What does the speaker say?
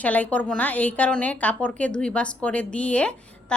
সেলাই করব না, এই কারণে কাপড়কে দুই বাস করে দিয়ে।